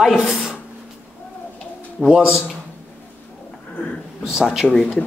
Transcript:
Life was saturated.